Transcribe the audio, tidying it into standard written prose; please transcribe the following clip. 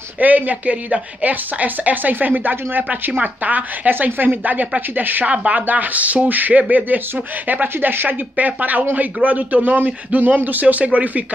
Ei, minha querida, essa enfermidade não é para te matar, essa enfermidade é para te deixar badaçu, xebedeçu, é para te deixar de pé para a honra e glória do teu nome, do nome do Senhor ser glorificado.